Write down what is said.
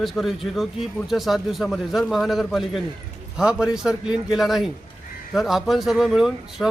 करू इच्छितो की पुढच्या 7 दिवसामध्ये जर महानगरपालिकेने हा परिसर क्लीन केला नाही तर आपण सर्व मिळून श्रम.